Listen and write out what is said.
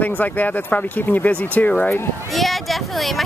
Things like that. That's probably keeping you busy too, right? Yeah, definitely. My